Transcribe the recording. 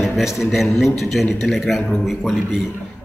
Investing. Then link to join the Telegram group will equally be